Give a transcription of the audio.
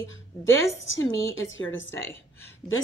This to me is here to stay. This